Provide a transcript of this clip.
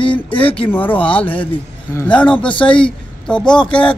एक ही मारो हाल है नी। लेणो बसाई तो वो कहे।